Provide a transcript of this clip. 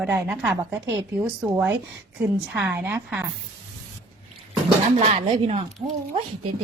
ได้นะคะบักเขือเทศผิวสวยขึ้นฉ่ายนะคะ น้ำลาดเลยพี่น้อง โอ้ยเด็ด